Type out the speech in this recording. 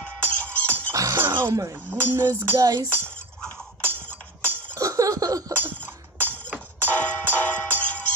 Oh my goodness, guys.